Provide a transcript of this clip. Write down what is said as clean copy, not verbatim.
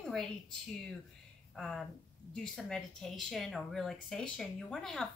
Ready to do some meditation or relaxation, you want to have